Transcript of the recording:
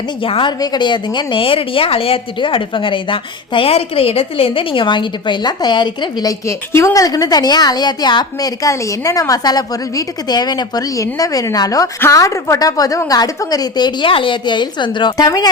யாருமே கிடையாதுங்க. நேரடியாக அலையாத்திட்டு அடுப்பங்கரை தான். தயாரிக்கிற இடத்துல இருந்து நீங்க வாங்கிட்டு போயிடலாம் தயாரிக்கிற விலைக்கு. இவங்களுக்குன்னு தனியாக அலையாத்தி ஆப்புமே இருக்கு. அதுல என்னென்ன மசாலா பொருள், வீட்டுக்கு தேவையான பொருள் என்ன வேணும்னாலும் ஆர்டர் போட்டா போதும், உங்க அடுப்பங்கரையை தேடியே அலையாத்தி ஆயில்ஸ் வந்துடும். தமிழ்நாடு.